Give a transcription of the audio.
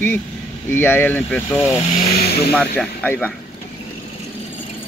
Y ya él empezó su marcha. Ahí va.